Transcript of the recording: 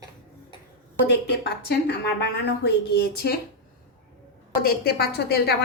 দেখতে পাচ্ছেন আমার বানানো হয়ে গিয়েছে। দেখতে পাচ্ছ তেলটা আমার।